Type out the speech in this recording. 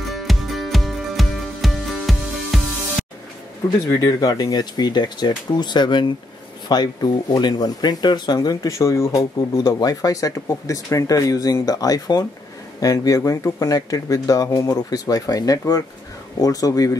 Today's video regarding HP DeskJet 2752 all-in-one printer. So I'm going to show you how to do the Wi-Fi setup of this printer using the iPhone, and we are going to connect it with the home or office Wi-Fi network. Also, we will